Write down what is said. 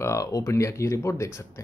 ओप India की report देख सकते हैं।